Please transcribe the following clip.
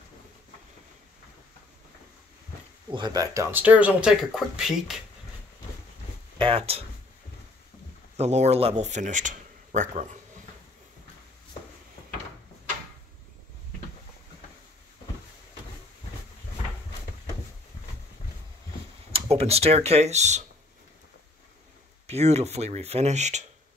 We'll head back downstairs and we'll take a quick peek at the lower level finished rec room. Open staircase, beautifully refinished.